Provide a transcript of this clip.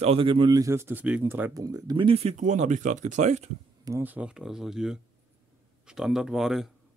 Außergewöhnliches, deswegen 3 Punkte. Die Minifiguren habe ich gerade gezeigt. Ja, sagt also hier Standardware.